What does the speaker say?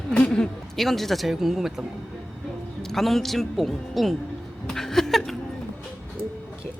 이건 진짜 제일 궁금했던 거. 가놈 찜뽕 뿡. 오케이.